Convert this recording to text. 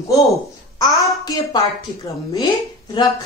को आपके पाठ्यक्रम में रख।